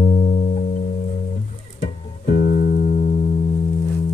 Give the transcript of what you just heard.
(no speech)